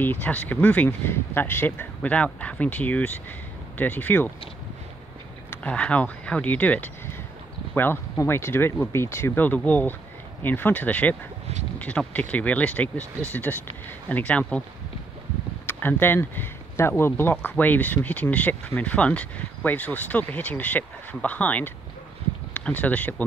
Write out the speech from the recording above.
The task of moving that ship without having to use dirty fuel. How do you do it? Well, one way to do it would be to build a wall in front of the ship, which is not particularly realistic. This is just an example. And then that will block waves from hitting the ship from in front. Waves will still be hitting the ship from behind, and so the ship will